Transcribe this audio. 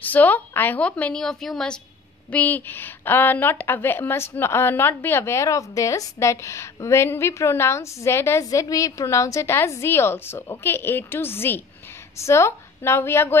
So I hope many of you must be not be aware of this, that when we pronounce Z as Z, we pronounce it as Z also. Okay, A to Z. So now we are going